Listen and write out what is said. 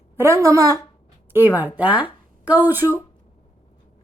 રંગમાં એ વાર્તા કહું છું.